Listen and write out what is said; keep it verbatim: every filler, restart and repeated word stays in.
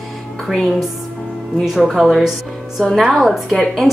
Creams, neutral colors. So now let's get into